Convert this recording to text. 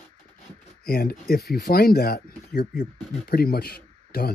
And if you find that, you're pretty much done.